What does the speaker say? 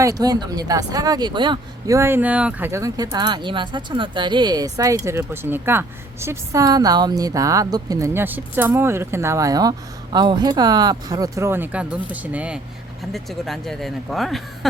아이 도엔도입니다. 사각이고요. 이 아이는 가격은 개당 24,000원짜리 사이즈를 보시니까 14 나옵니다. 높이는요 10.5 이렇게 나와요. 아우, 해가 바로 들어오니까 눈부시네. 반대쪽으로 앉아야 되는걸.